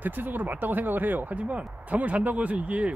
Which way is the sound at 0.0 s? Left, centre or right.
Right.